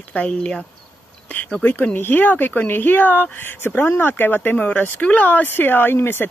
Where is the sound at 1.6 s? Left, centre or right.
Left.